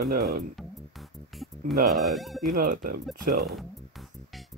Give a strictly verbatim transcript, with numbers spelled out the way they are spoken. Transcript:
No. Nod. You nod at them. Chill.